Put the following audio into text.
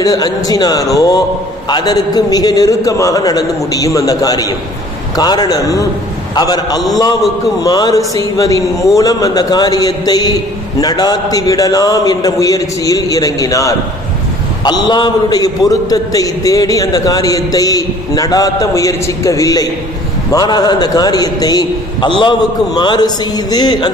அஞ்சினாரோ அதற்கு மிக நெருக்கமாக நடந்து முடியும் அந்த காரியம். காரணம், அவர் அல்லாஹ்வுக்கு மாறு செய்வதின் மூலம் அந்த காரியத்தை நடாத்தி விடலாம் என்ற முயற்சியில் இறங்கினார். அல்லாஹ்வுடைய பொருத்தத்தை தேடி அந்த காரியத்தை நடாத்த முயற்சிக்கவில்லை. மாறாக அந்த காரியத்தை அல்லாஹ்வுக்கு மாறு செய்து.